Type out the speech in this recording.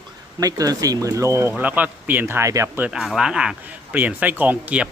ไม่เกิน 40,000 โล แล้วก็เปลี่ยนถ่ายแบบเปิดอ่างล้างอ่าง เปลี่ยนไส้กรองเกียร์